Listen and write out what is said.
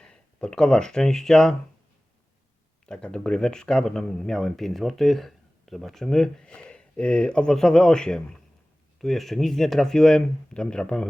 Podkowa szczęścia. Taka dogryweczka, bo tam miałem 5 zł. Zobaczymy. Owocowe 8. Tu jeszcze nic nie trafiłem. Tam trafiłem.